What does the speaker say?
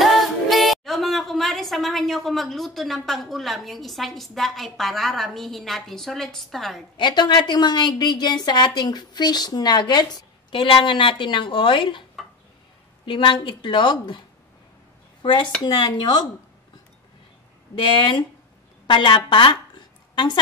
Hello mga kumare, samahan niyo ako magluto ng pang-ulam. Yung isang isda ay pararamihin natin. So let's start. Etong ating mga ingredients sa ating fish nuggets. Kailangan natin ng oil, 5 itlog, fresh na nyog, then palapa. Ang